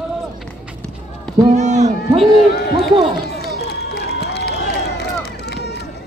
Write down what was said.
자, 자리 바꿔.